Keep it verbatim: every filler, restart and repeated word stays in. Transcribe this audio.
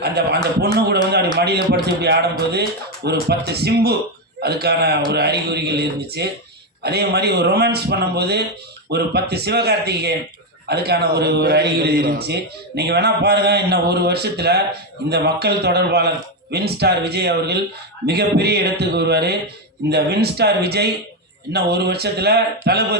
அந்த அந்த பொண்ணு கூட வந்து அப்படி மடியில் படுத்து இப்படி ஆடும்போது ஒரு பத்து சிம்பு அதுக்கான ஒரு அறிகுறிகள் இருந்துச்சு. அதே மாதிரி ஒரு ரொமான்ஸ் பண்ணும்போது ஒரு பத்து சிவகார்த்திகேயன் அதுக்கான ஒரு ஒரு அறிகுறி இருந்துச்சு. நீங்கள் வேணால் பாருங்கள், இன்னும் ஒரு வருஷத்தில் இந்த மக்கள் தொடர்பாளர் வின் ஸ்டார் விஜய் அவர்கள் மிகப்பெரிய இடத்துக்கு வருவார். இந்த வின் ஸ்டார் விஜய் இன்னும் ஒரு வருஷத்தில் தளபதி.